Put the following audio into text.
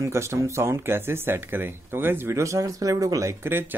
Custom sound कैसे set करें। तो guys video start करने से पहले वीडियो को लाइक करें।